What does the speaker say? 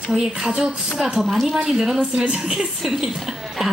저희의 가족 수가 더 많이 많이 늘어났으면 좋겠습니다.